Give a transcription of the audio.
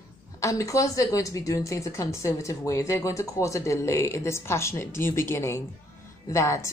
And because they're going to be doing things a conservative way, they're going to cause a delay in this passionate new beginning that